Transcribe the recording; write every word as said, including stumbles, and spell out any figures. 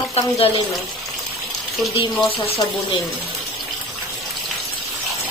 Tanggalin, oh. Kung di mo sasabunin.